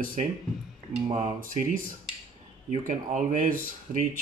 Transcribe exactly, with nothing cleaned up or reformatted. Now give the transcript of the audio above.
The same um, uh, series. You can always reach.